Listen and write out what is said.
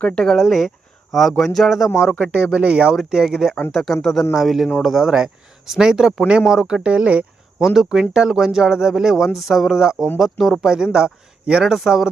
ಮಾರುಕಟ್ಟೆಗಳಲ್ಲಿ ಗೊಂಜಾಳದ ಮಾರುಕಟ್ಟೆಯ ಬೆಲೆ ಯಾವ ರೀತಿಯಾಗಿದೆ ಅಂತಕ್ಕಂಥದ್ದನ್ನು ನಾವಿಲ್ಲಿ ನೋಡೋದಾದರೆ ಸ್ನೇಹಿತರೆ, ಪುಣೆ ಮಾರುಕಟ್ಟೆಯಲ್ಲಿ ಒಂದು ಕ್ವಿಂಟಲ್ ಗೊಂಜಾಳದ ಬೆಲೆ 1900 ರೂಪಾಯಿದಿಂದ 2000.